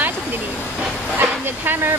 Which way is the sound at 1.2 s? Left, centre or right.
Right.